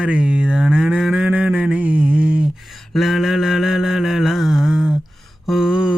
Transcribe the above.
தனனனனனனே லலலலலலலா ஓ.